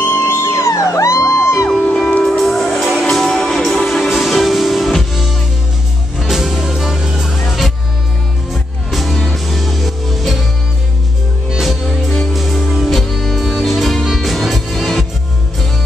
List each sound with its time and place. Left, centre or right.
0.0 s music: left
2.2 s music: centre
3.1 s music: centre
8.9 s music: centre
11.5 s music: centre